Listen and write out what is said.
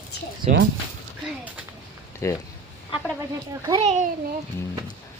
શું છે? આપણે બધા તો ઘરે ને.